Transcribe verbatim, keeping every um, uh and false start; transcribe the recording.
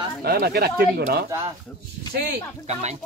Đó là cái đặc trưng của nó.